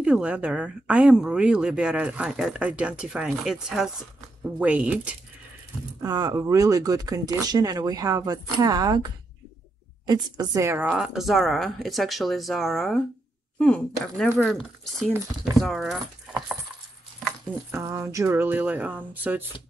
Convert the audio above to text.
Leather. I am really bad at identifying. It has weight, really good condition, and we have a tag. It's Zara. It's actually Zara. I've never seen Zara jewelry. So it's